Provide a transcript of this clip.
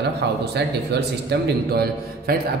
How to set default system ringtone. Friends, आप।